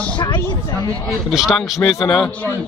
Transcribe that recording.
Scheiße. Und die Stangen geschmissen, ne?